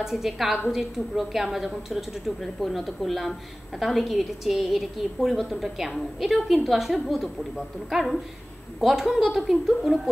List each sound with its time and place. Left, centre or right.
0.0 s a woman's voice: centre